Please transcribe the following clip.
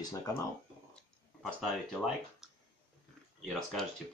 На канал, поставите лайк и расскажете.